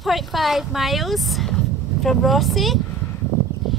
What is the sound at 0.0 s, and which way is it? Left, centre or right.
Speech, centre.